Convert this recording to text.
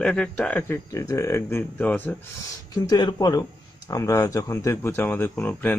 এক একটা এক এক যে একদিন দেওয়া আছে। কিন্তু এরপরেও আমরা যখন দেখব যে আমাদের কোনো ব্র্যান্ড